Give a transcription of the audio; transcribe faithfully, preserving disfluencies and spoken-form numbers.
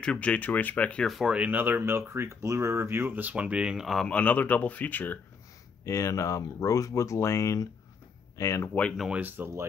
YouTube, J two H back here for another Mill Creek Blu-ray review, this one being um, another double feature in um, Rosewood Lane and White Noise, The Light.